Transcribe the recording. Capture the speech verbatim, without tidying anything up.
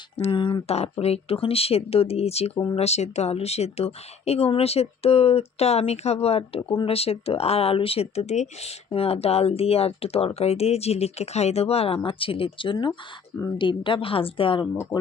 তারপরে একটুখানি সেদ্ধ দিয়েছি, কুমড়া সেদ্ধ, আলু সেদ্ধ। এই কুমড়া সেদ্ধটা আমি খাবো, আর কুমড়া সেদ্ধ আর আলু সেদ্ধ দিয়ে ডাল দিয়ে আর একটু তরকারি দিয়ে ঝিলিককে খাইয়ে দেবো। আর আমার ছেলের জন্য ডিমটা ভাজতে আরম্ভ করলাম।